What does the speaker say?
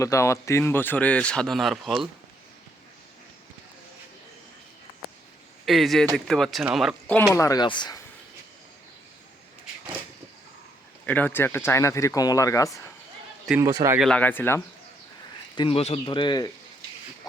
মূলত আমার 3 বছরের সাধনার ফল। এই যে দেখতে পাচ্ছেন আমার কমলার গাছ, এটা হচ্ছে একটা চায়না 3 কমলার গাছ। 3 বছর আগে লাগাইছিলাম। 3 বছর ধরে।